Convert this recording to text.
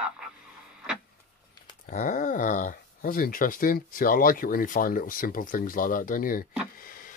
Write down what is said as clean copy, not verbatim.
Ah, that's interesting. See, I like it when you find little simple things like that, don't you?